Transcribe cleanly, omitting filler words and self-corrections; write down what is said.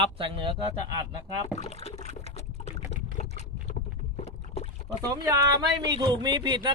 แสงเหนือก็จะอัดนะครับ ผสมยาไม่มีถูกมีผิดนะ